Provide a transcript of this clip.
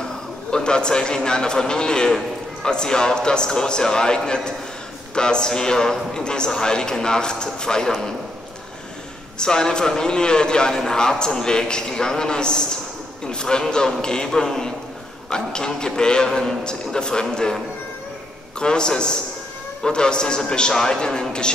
Und tatsächlich in einer Familie hat sich auch das große ereignet, das wir in dieser heiligen Nacht feiern. Es war eine Familie, die einen harten Weg gegangen ist, in fremder Umgebung, ein Kind gebärend in der Fremde. Großes wurde aus dieser bescheidenen Geschichte.